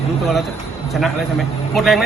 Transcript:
รู้ตัวแล้วจะชนะแล้วใช่ไหมหมดแรงไหม